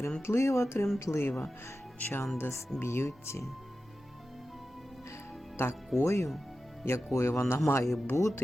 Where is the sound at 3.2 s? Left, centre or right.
Left.